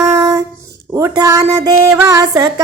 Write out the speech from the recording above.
उठान देवा.